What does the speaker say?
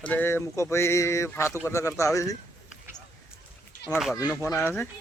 એટલે મુકો ભાઈ વાતો કરતા કરતા આવે છે. અમારા ભાભીનો ફોન આવ્યો છે.